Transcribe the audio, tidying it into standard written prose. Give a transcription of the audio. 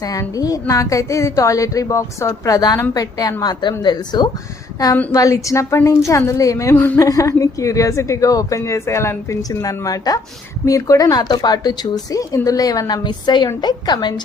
అండి. నాకైతే ఇది toiletry box are ప్రధానం పెట్టే అని మాత్రం తెలుసు. వాళ్ళు ఇచ్చినప్పటి నుంచి అందులో ఏమేమి ఉన్నాయని క్యూరియాసిటీగా ఓపెన్ చేసేయాలనిపించింది అనమాట. మీరు కూడా నాతో పాటు చూసి ఇందులో ఏమన్నా మిస్ అయ్యి ఉంటే కమెంట్.